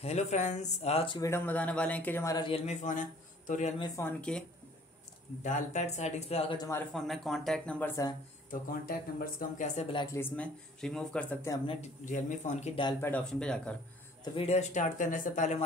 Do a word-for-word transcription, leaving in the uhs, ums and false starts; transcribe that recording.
Hello friends, आज की video में बताने वाले हैं कि जो हमारा रियलमी फ़ोन है तो रियलमी फ़ोन के dial pad settings पे आकर जो हमारे फ़ोन में कॉन्टैक्ट नंबर्स हैं तो कॉन्टैक्ट नंबर्स को हम कैसे ब्लैक लिस्ट में रिमूव कर सकते हैं अपने रियलमी फ़ोन की dial pad option पे जाकर। तो वीडियो स्टार्ट करने से पहले।